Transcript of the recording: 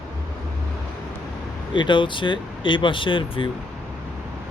এটা হচ্ছে এই পাশের ভিউ।